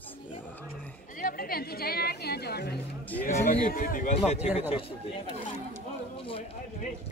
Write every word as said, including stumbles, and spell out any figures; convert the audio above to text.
આપણે પેનથી જઈને ક્યાં જવાનું?